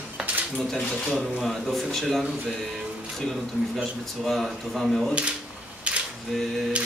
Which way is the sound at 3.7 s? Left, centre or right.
Centre.